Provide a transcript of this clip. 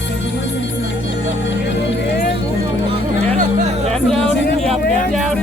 แขนยาวนี่เปรียบแขนยาว.